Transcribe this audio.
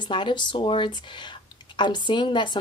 Knight of Swords, I'm seeing that some